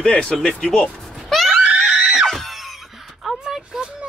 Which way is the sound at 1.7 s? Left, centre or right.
Right.